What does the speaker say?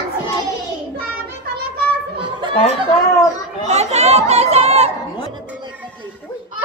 Time's up! Time's up! Time's up!